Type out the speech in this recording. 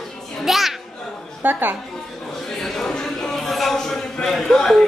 Да. Пока.